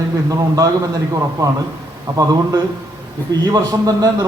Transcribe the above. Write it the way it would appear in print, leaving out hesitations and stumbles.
പിന്തുണ ഉണ്ടാകുമെന്ന് എനിക്ക് ഉറപ്പാണ്. അപ്പം അതുകൊണ്ട് ഇപ്പൊ ഈ വർഷം തന്നെ.